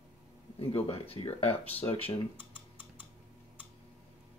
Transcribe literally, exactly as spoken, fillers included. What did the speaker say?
And go back to your apps section.